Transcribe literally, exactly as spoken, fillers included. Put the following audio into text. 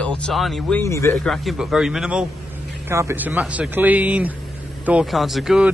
Little tiny weeny bit of cracking, but very minimal. Carpets and mats are clean. Door cards are good.